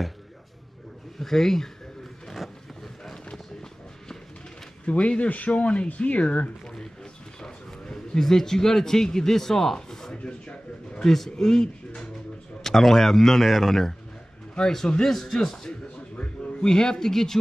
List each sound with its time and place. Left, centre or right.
1.2 s a man's voice: centre
2.2 s vehicle: centre
4.8 s speech: left
7.4 s a sound: centre
8.2 s a man's voice: centre
9.8 s a sound: centre
10.1 s a sound: left
11.1 s a man's voice: centre
15.0 s a man's voice: centre